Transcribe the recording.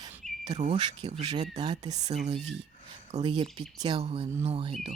Трошки вже дати силові. Коли я підтягую ноги до